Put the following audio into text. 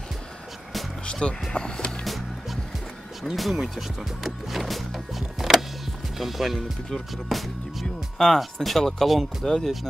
Что? Не думайте, что в компании Напидорка работают дебилы. А, сначала колонку, да, здесь?